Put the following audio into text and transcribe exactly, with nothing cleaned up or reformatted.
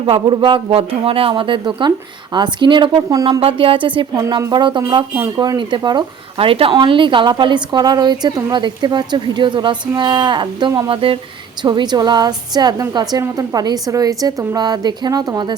বাবুরবাগ বর্ধমানে আমাদের দোকান। আর স্ক্রিনের ওপর ফোন নাম্বার দেওয়া আছে, সেই ফোন নাম্বারও তোমরা ফোন করে নিতে পারো। আর এটা অনলি গালা পালিশ করা রয়েছে, তোমরা দেখতে পাচ্ছ ভিডিও তোলার সময় একদম আমাদের ছবি চলে আসছে, একদম কাচের মতন পালিশ রয়েছে। তোমরা দেখে নাও তোমাদের।